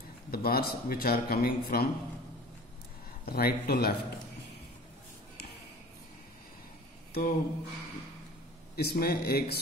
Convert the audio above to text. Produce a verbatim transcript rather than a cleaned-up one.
The bars which are coming from right to left. तो इसमें एक।